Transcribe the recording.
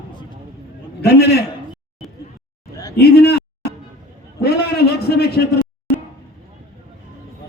ಗಣ್ಯರೇ, ಈ ದಿನ ಕೋಲಾರ ಲೋಕಸಭೆ ಕ್ಷೇತ್ರ.